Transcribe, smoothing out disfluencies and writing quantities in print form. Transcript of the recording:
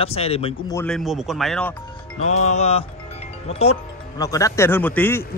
Lắp xe thì mình cũng muốn lên mua một con máy nó tốt, nó có đắt tiền hơn một tí.